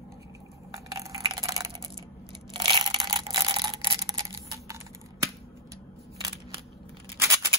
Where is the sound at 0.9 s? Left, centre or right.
Centre.